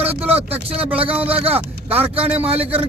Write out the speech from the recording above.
ತಕ್ಷಣ ಬೆಳಗಾವದಾಗ ಕಾರ್ಖಾನೆ ಮಾಲೀಕರನ್ನ.